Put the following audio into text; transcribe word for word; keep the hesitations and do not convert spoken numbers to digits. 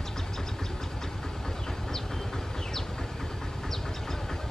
(no speech)